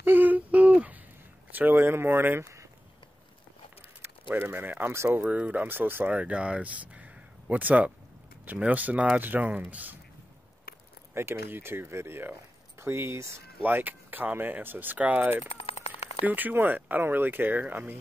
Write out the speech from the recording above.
It's early in the morning. Wait a minute. I'm so rude. I'm so sorry, guys. What's up? Jamil Shanaj Jones. Making a YouTube video. Please like, comment, and subscribe. Do what you want. I don't really care. I mean,